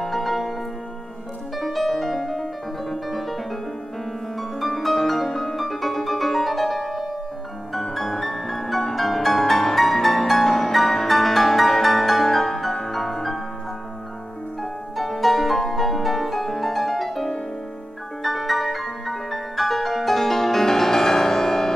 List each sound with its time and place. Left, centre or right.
0.0 s music: centre
1.6 s music: centre
14.6 s music: centre